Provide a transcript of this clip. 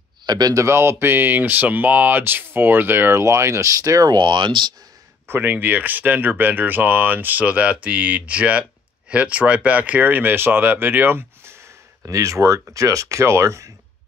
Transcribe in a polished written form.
I've been developing some mods for their line of stair wands, putting the extender benders on so that the jet hits right back here. You may have saw that video. And these work just killer.